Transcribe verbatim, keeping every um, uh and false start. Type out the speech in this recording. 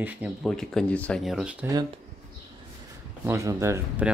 Внешние блоки кондиционера стоят. Можно даже прямо.